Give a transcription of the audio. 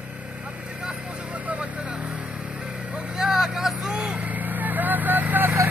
A będzie gaz może uratować teraz. Ognia, gazu! Gazem, gazem!